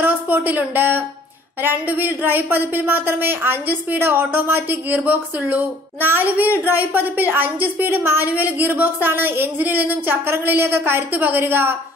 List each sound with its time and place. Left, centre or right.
0.0 s speech: right